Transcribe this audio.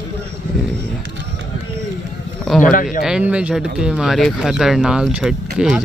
और एंड में झटके मारे, खतरनाक झटके।